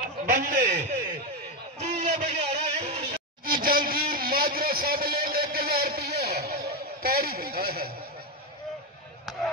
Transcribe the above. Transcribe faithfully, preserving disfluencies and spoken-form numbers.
बंदे जी बघियाड़ा। जहांगीर माजरा साहब एक हजार रुपया ताड़ी।